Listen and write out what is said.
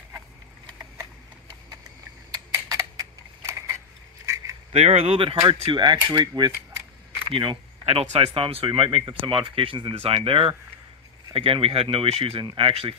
They are a little bit hard to actuate with, you know, adult-sized thumbs, so we might make them some modifications in design there. Again, we had no issues in actually